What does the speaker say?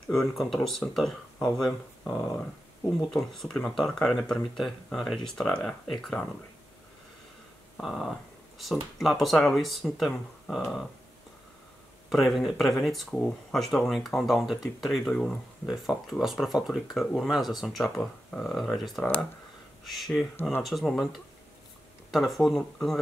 În Control Center avem un buton suplimentar care ne permite înregistrarea ecranului. La apăsarea lui suntem preveniți cu ajutorul unui countdown de tip 3, 2, 1 asupra faptului că urmează să înceapă înregistrarea și în acest moment telefonul.